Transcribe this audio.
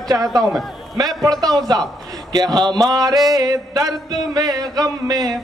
चाहता हूं मैं पढ़ता हूं साहब कि हमारे दर्द में गम में।